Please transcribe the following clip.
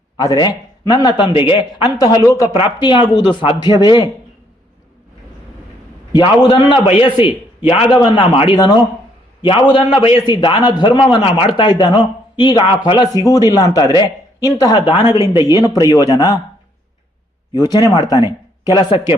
ಆದರೆ ನನ್ನ ತಂದೆಗೆ ಅಂತಹ ಲೋಕ ಪ್ರಾಪ್ತಿಯಾಗುವುದು ಸಾಧ್ಯವೇ? ಯಾವುದನ್ನ ಬಯಸಿ ಯಾಗವನ್ನ ಮಾಡಿದನೋ, ಯಾವುದನ್ನ ಬಯಸಿ ದಾನ ಧರ್ಮವನ್ನ ಮಾಡ್ತಾ ಇದ್ದಾನೋ, ಈಗ ಆ ಫಲ ಸಿಗುವುದಿಲ್ಲ ಅಂತಾದ್ರೆ ಇಂತಹ ದಾನಗಳಿಂದ ಏನು ಪ್ರಯೋಜನ? ಯೋಚನೆ ಮಾಡ್ತಾನೆ. ಕೆಲಸಕ್ಕೆ.